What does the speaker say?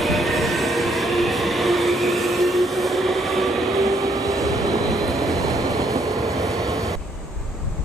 (no speech)